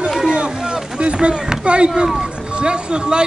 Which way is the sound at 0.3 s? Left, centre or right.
Right.